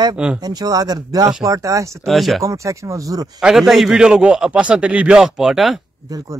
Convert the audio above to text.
اِنشاء اللہ اگر بیٛاکھ پارٹ تہِ آسہِ، تُہۍ ؤنِو کومنٹ سیکشن منٛز ضروٗر۔ اگر تۄہہِ یہِ ویٖڈیو لوٚگوُ پسنٛد، تیٚلہِ یی بیٛاکھ پارٹ، ہاں؟ بِلکُل۔